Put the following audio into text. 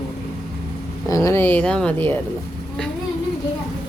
അങ്ങനെ ചെയ്താൽ മതിയായിരുന്നു.